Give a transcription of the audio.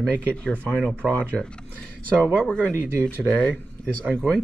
Make it your final project. So what we're going to do today is I'm going